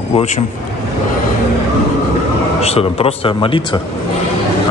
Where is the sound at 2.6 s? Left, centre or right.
Centre.